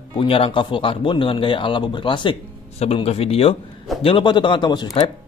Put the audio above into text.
Punya rangka full karbon dengan gaya ala bobber klasik. Sebelum ke video, jangan lupa untuk tekan tombol subscribe.